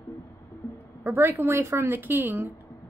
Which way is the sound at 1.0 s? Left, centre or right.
Right.